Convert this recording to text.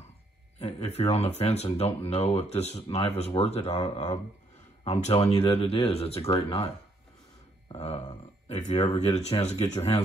If you're on the fence and don't know if this knife is worth it, I'm telling you that it is. It's a great knife. If you ever get a chance to get your hands